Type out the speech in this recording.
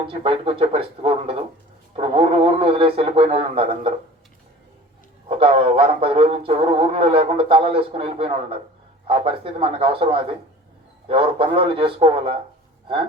నుంచి బయటకు వచ్చే పరిస్థితి కూడా ఉండదు. ఇప్పుడు ఊర్లు ఊర్లు వదిలేసి వెళ్ళిపోయిన వాళ్ళు ఉన్నారు అందరూ. ఒక వారం 10 రోజుల నుంచి ఎవరు ఊర్లో లేకుండా తాళాలు వేసుకుని వెళ్ళిపోయిన వాళ్ళు ఉన్నారు. ఆ పరిస్థితి మనకు అవసరం. అది ఎవరు పనులు చేసుకోవాలా?